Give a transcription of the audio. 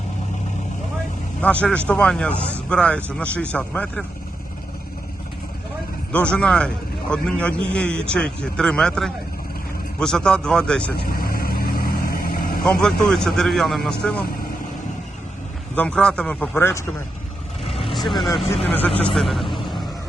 Наше рештування збирається на 60 метрів. Довжина однієї ячейки 3 метри, висота 2,10. Комплектується дерев'яним настилом, домкратами, поперечками, всіми необхідними запчастинами.